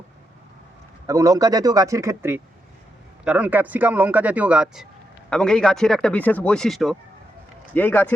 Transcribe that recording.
এবং লঙ্কা জাতীয় গাছের ক্ষেত্রে, কারণ ক্যাপসিকাম লঙ্কা জাতীয় গাছ এবং এই গাছের একটা বিশেষ বৈশিষ্ট্য যে এই গাছের